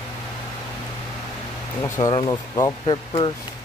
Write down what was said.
Vamos a agarrar unos bell peppers.